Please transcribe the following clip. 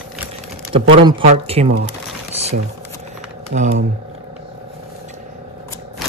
The bottom part came off. So.